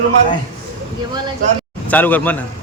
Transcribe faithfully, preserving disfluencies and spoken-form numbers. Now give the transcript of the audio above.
चालू कर म्हण.